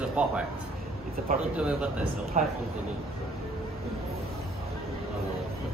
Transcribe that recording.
Perfect. It's a とっても良かったですよ。はい。本当に。